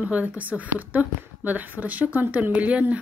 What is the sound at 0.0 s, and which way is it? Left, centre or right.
Speech, right.